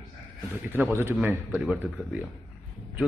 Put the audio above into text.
तो इतना पॉजिटिव में परिवर्तित कर दिया। जो।